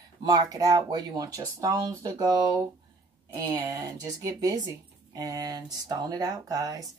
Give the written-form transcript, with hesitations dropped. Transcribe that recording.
Mark it out where you want your stones to go and just get busy and stone it out, guys.